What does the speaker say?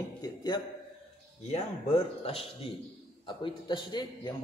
Tiap-tiap yang bertasydid. Apa itu tasydid? Yang